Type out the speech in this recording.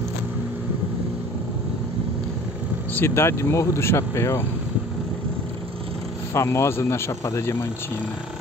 Cidade de Morro do Chapéu, famosa na Chapada Diamantina.